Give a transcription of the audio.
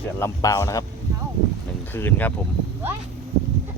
ขื่อนลำปาวนะครับ1 คืนครับผม